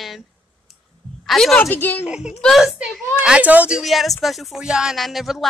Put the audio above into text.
And I told you, We about to get boosted, boys. I told you we had a special for y'all, and I never lied.